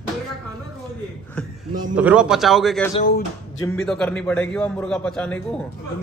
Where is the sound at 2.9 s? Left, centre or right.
Left.